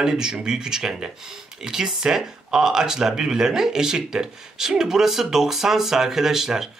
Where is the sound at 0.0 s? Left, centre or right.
Right.